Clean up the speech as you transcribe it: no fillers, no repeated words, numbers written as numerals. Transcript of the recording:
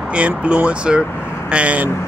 Influencer, and